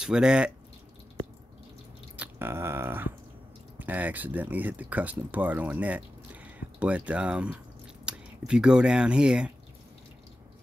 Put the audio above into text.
For that. I accidentally hit the custom part on that. But if you go down here,